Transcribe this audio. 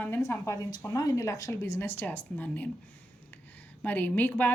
మందిని సంపాదించుకున్నాం. ఇన్ని లక్షలు బిజినెస్ చేస్తున్నాను నేను. మరి మీకు బాగా.